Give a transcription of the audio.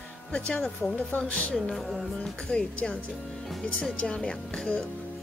那加的缝的方式呢，我们可以这样子一次加2颗。